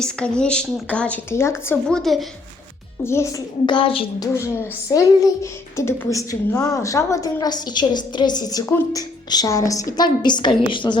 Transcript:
Безконечні гаджети. Як це буде, якщо гаджет дуже сильний, ти, допустим, нажав один раз і через 30 секунд ще раз. І так безконечно.